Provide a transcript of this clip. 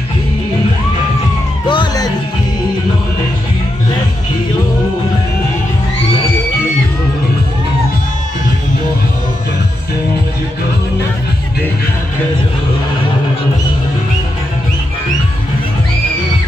College की।